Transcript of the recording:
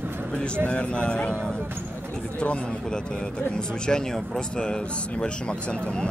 Ближе, наверное, к электронному куда-то такому звучанию, просто с небольшим акцентом.